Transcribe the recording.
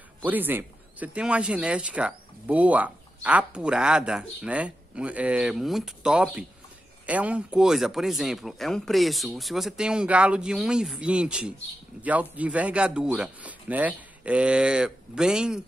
Por exemplo, você tem uma genética boa, apurada, né? Muito top, é uma coisa, por exemplo, é um preço. Se você tem um galo de 1,20 de envergadura, né? Bem